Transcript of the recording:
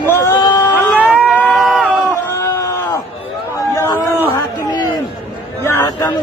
ইয়া হাকিমিন, ইয়া হাকাম।